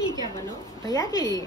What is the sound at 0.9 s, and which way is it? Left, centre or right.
Speech, centre.